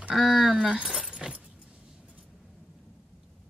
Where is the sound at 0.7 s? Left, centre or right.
Centre.